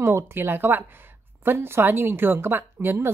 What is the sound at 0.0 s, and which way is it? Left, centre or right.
A woman's voice, right.